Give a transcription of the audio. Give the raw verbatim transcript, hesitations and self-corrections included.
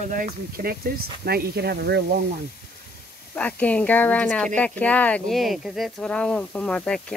Of those with connectors, mate, you could have a real long one. Fucking go around our connect, connect, backyard, yeah, because that's what I want for my backyard.